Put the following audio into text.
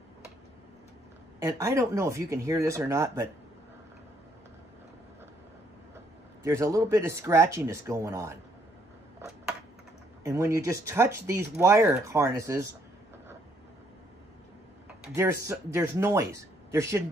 And I don't know if you can hear this or not, but there's a little bit of scratchiness going on. And when you just touch these wire harnesses, there's noise. There shouldn't